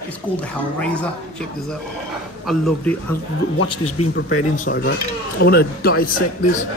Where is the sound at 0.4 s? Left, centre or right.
Centre.